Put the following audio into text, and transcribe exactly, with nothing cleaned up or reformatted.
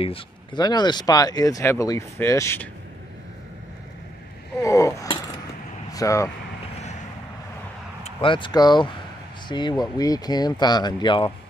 Because I know this spot is heavily fished. Oh, so let's go see what we can find, y'all.